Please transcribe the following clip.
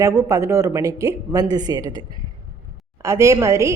இரவு 11 மணிக்கு வந்து சேருது. அதே மாதிரி.